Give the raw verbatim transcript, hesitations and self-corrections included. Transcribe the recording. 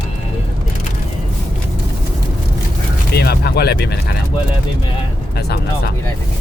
ပြီးမှဖန်ခွက်လည်းပေးမယ်တခါတည်း ပွဲလည်းပေးမယ် လက်ဆောင်လက်ဆောင် ပေးလိုက်။